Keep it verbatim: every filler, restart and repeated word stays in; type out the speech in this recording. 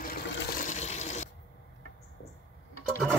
(no speech)